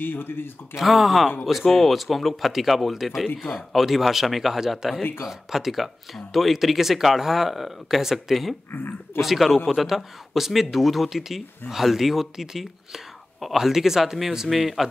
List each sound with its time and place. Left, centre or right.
0.0 s speech: left
0.7 s speech: centre
8.7 s speech: left
9.2 s speech: centre